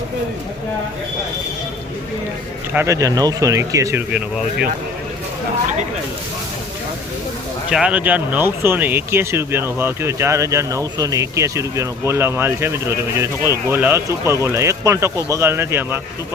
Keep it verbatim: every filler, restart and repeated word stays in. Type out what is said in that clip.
ચાર હજાર નવસો ને એક્યાસી રૂપિયાનો ભાવ થયો. ચાર હજાર નવસો ને એક્યાસી રૂપિયાનો ભાવ થયો. ચાર હજાર નવસો ને એક્યાસી રૂપિયાનો ગોલા માલ છે મિત્રો. તમે જોઈ શકો છો, ગોલા, સુપર ગોલા, એક પણ ટકો બગાડ નથી આમાં, સુપર.